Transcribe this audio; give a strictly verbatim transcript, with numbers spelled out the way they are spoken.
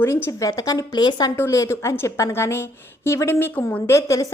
గురించి వెతకని ప్లేస్ అంటూ లేదు అని చెప్పాను. కానీ ఈవిడ మీకు ముందే తెలుసా?